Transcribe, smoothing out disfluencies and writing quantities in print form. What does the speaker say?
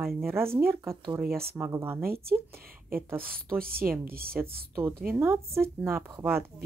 Размер, который я смогла найти, это 170-112 на обхват.